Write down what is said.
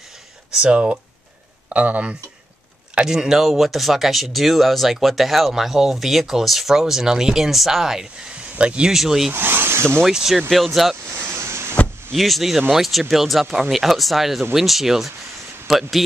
So, I didn't know what the fuck I should do. I was like, what the hell? My whole vehicle is frozen on the inside. Like, usually the moisture builds up. Usually the moisture builds up on the outside of the windshield, but